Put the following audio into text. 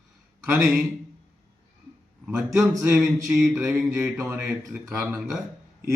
కానీ మద్యం సేవించి డ్రైవింగ్ చేయటం అనే కారణంగా.